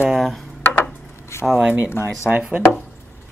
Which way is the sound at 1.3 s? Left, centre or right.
Left.